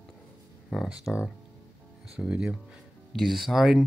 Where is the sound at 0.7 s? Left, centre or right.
Centre.